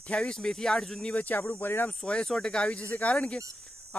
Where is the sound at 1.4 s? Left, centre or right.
Left.